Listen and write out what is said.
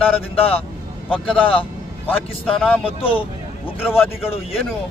ಭಂಡಾರದಿಂದ ಪಕ್ಕದ ಪಾಕಿಸ್ತಾನ ಮತ್ತು ಉಗ್ರವಾದಿಗಳು ಏನು.